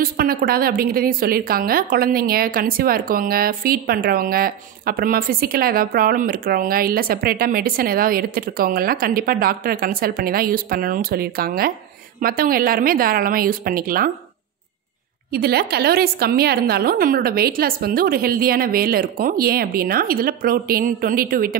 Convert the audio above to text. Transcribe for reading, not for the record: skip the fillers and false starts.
Use பண்ணக்கூடாது அப்படிங்கிறதையும் சொல்லியிருக்காங்க. குழந்தைங்க, கன்சீவாக இருக்கவங்க, ஃபீட் பண்ணுறவங்க, அப்புறமா ஃபிசிக்கலாக ஏதாவது ப்ராப்ளம் இருக்கிறவங்க, இல்லை செப்பரேட்டாக மெடிசன் ஏதாவது எடுத்துகிட்டு இருக்கவங்கலாம் கண்டிப்பாக டாக்டரை கன்சல்ட் பண்ணி தான் யூஸ் பண்ணணும்னு சொல்லியிருக்காங்க. மற்றவங்க எல்லாருமே தாராளமாக யூஸ் பண்ணிக்கலாம். இதில் கலோரிஸ் கம்மியாக இருந்தாலும் நம்மளோட வெயிட் லாஸ் வந்து ஒரு ஹெல்த்தியான வேல இருக்கும். ஏன் அப்படின்னா இதில் ப்ரோட்டீன், 22 விட்டமின்.